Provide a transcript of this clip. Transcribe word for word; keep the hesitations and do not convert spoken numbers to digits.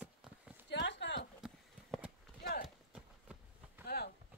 جاش خراب. جاش خراب.